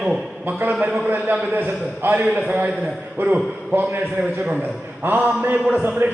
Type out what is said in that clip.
മക്കളും മരുമക്കളും എല്ലാം വിദേശത്ത്, ആരുമില്ല സഹായത്തിന്, ഒരു ഹോം നേഴ്സിനെ വെച്ചിട്ടുണ്ട്. ആ അമ്മയെ കൂടെ.